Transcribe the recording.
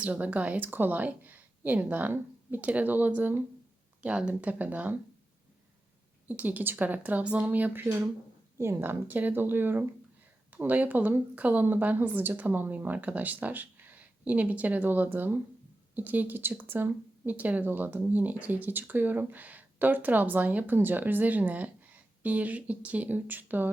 Sırada gayet kolay. Yeniden bir kere doladım. Geldim tepeden. 2 2 çıkarak trabzanımı yapıyorum. Yeniden bir kere doluyorum. Bunu da yapalım. Kalanını ben hızlıca tamamlayayım arkadaşlar. Yine bir kere doladım. 2 2 çıktım. Bir kere doladım. Yine 2 2 çıkıyorum. 4 trabzan yapınca üzerine 1 2 3 4.